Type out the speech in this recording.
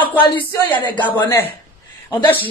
La coalition, il y a des Gabonais. On doit